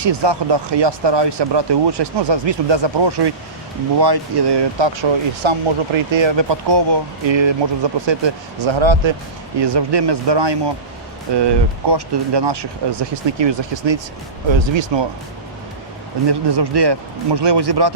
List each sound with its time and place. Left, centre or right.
0.0 s speech: right
16.2 s speech: right